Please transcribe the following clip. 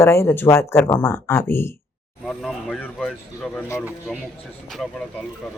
રજૂઆત કરવામાં આવી. મારું નામ મયુરભાઈ સુરાભાઈ મારું, પ્રમુખ છે, સુત્રાપાડા તાલુકા.